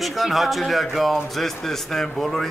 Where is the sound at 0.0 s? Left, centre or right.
Centre.